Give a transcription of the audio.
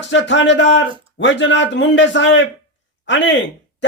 ठाणेदार वैजनाथ मुंडे साहेब आणि.